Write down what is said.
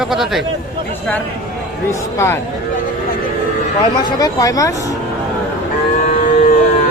কততে? 20 পার। কয় মাস হবে? কয় মাস?